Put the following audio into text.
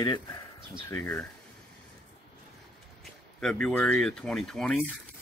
It. Let's see here. February of 2020.